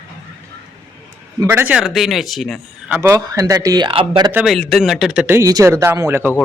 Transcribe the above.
ഇവിടെ ചെറുതേന് വെച്ചീന്. അപ്പോൾ എന്താട്ടി, ഇവിടുത്തെ വലുത് ഇങ്ങോട്ട് എടുത്തിട്ട് ഈ ചെറുതാ മൂലൊക്കെ.